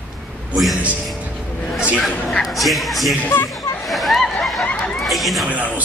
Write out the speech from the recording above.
Voy a decir esta. Cierra, cierra, cierra, cierra. Es que esta me la.